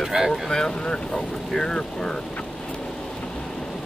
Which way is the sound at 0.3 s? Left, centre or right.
Centre.